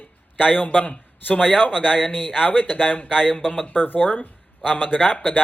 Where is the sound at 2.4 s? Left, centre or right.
Left.